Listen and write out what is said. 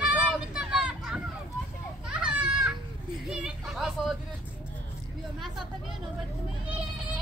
بیا، مهسا، بیا، نوبت.